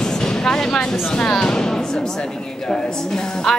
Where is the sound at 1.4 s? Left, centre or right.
Centre.